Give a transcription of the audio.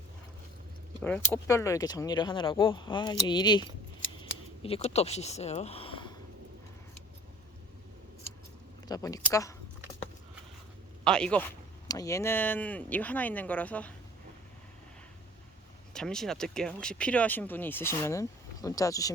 이걸 꽃별로 이렇게 정리를 하느라고 아, 이게 일이 끝도 없이 있어요. 그러다 보니까 아, 이거 얘는 이거 하나 있는 거라서 잠시 놔둘게요. 혹시 필요하신 분이 있으시면은 문자 주시면.